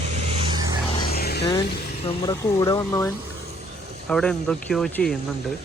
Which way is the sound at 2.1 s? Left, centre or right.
Centre.